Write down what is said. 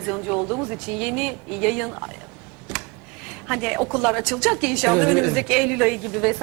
Televizyoncu olduğumuz için yeni yayın, hani okullar açılacak ya inşallah önümüzdeki Eylül ayı gibi vesaire.